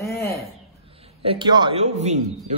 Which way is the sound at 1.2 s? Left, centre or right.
Centre.